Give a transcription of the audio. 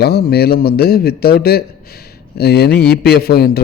மேலும் வந்து without any EPFO.